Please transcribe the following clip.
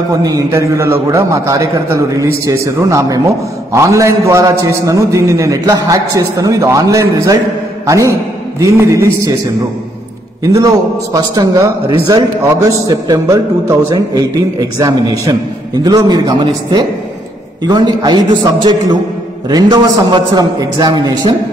కొన్ని ఇంటర్వ్యూలలో కూడా మా కార్యకర్తలు రిలీజ్ చేసారు. నా మేము ఆన్లైన్ ద్వారా చేసినాను, దీన్ని నేను ఎట్లా హ్యాక్ చేస్తాను, ఇది ఆన్లైన్ రిజల్ట్ అని దీన్ని రిలీజ్ చేసిండ్రు. ఇందులో స్పష్టంగా result August September 2018 examination. ఇందులో మీరు గమనిస్తే ఇగోండి 5 సబ్జెక్టులు, రెండవ సంవత్సరం ఎగ్జామినేషన్.